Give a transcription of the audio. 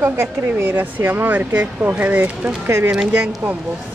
Con qué escribir, así vamos a ver qué escoge de estos que vienen ya en combos.